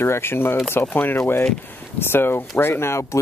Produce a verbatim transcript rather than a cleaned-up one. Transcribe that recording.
Direction mode, so I'll point it away. So right now, blue.